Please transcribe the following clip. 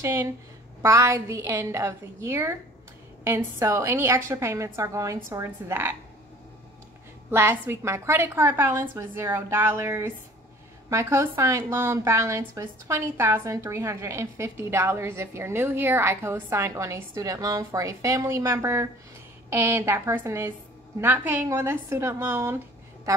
By the end of the year. And so any extra payments are going towards that. Last week, my credit card balance was $0. My cosigned loan balance was $20,350. If you're new here, I co-signed on a student loan for a family member, and that person is not paying on that student loan. That